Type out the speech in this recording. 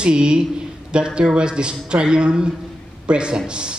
See that there was this triune presence.